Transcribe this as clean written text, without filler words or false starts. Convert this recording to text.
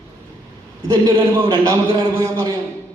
ഇതെന്റെ ഒരു അനുഭവം. രണ്ടാമത്തെ ഒരു അനുഭവം ഞാൻ പറയാം.